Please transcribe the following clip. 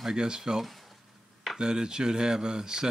I guess, felt that it should have a